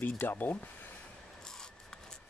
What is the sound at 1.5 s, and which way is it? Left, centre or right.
Rub, centre.